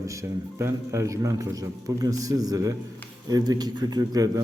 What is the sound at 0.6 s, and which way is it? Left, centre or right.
A man's voice, centre.